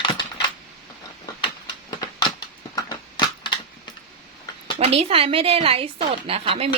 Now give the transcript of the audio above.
วันนี้ทรายไม่ได้ไลฟ์สดนะคะไม่มี